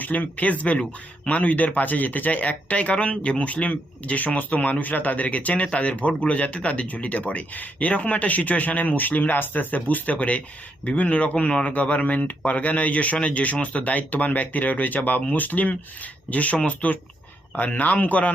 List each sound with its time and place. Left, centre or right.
0.0 s speech: left